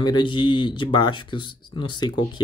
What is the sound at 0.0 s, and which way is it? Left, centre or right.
Speech, centre.